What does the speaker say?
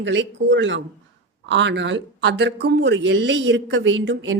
கூறலாம். ஆனால் அதற்கும் ஒரு எல்லை இருக்க வேண்டும்.